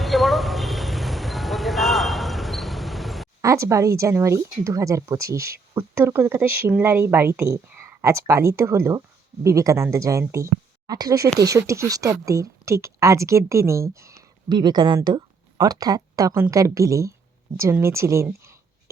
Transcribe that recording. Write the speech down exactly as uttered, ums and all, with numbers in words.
বড় বলছে না। আজ বারোই জানুয়ারি দু হাজার পঁচিশ, উত্তর কলকাতার সিমলার এই বাড়িতে আজ পালিত হলো বিবেকানন্দ জয়ন্তী। আঠেরোশো তেষট্টি খ্রিস্টাব্দের ঠিক আজকের দিনেই বিবেকানন্দ, অর্থাৎ তখনকার বিলে, জন্মেছিলেন।